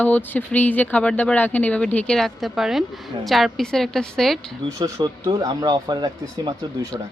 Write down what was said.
হচ্ছে ফ্রিজে খাবার দাবার রাখেন, এভাবে ঢেকে রাখতে পারেন। 4 পিসের একটা সেট। 270, আমরা অফারে রাখতেছি মাত্র 200 টাকা।